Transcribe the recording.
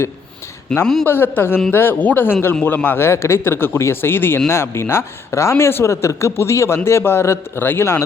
நம்பகத்தகுந்த ஊடகங்கள் மூலமாக கிடைத்திருக்கக்கூடிய செய்தி என்ன அப்படின்னா, ராமேஸ்வரத்திற்கு புதிய வந்தே பாரத் ரயிலானது.